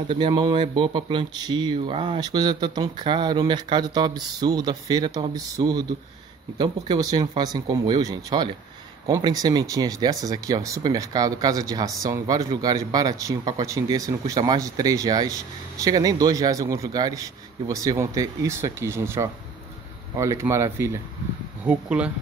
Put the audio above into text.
Minha mão é boa para plantio. Ah, as coisas estão tão caras, o mercado tá um absurdo, a feira tá um absurdo. Então por que vocês não fazem como eu, gente? Olha, comprem sementinhas dessas aqui, ó, supermercado, casa de ração, em vários lugares, baratinho, um pacotinho desse não custa mais de R$ 3, chega nem R$ 2 em alguns lugares, e vocês vão ter isso aqui, gente, ó. Olha que maravilha. Rúcula.